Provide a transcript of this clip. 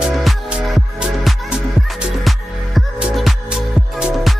(no speech)